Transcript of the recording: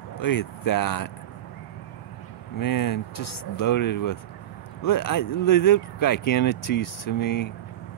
Look at that. Man, just loaded with, they look like entities to me.